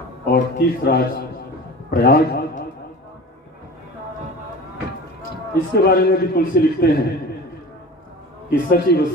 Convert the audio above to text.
और तीर्थराज प्रयाग। इसके बारे में भी तुलसी लिखते हैं कि सचिव।